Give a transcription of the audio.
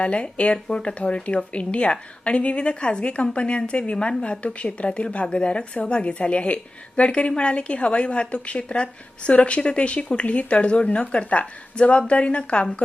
Airport authority of India आणि विविध खासगी कंपन्यांचे विमान वाहतूक क्षेत्रातील भागधारक सहभागी झाले आहे. गडकरी म्हणाले की हवाई वाहतूक क्षेत्रात सुरक्षिततेशी कुठलीही तडजोड न करता जबाबदारीनं काम.